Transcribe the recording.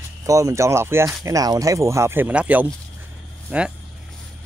Coi mình chọn lọc ra cái nào mình thấy phù hợp thì mình áp dụng. Đó.